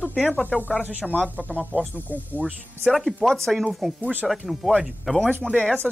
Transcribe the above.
Tempo até o cara ser chamado para tomar posse no concurso? Será que pode sair novo concurso? Será que não pode? Nós vamos responder essas.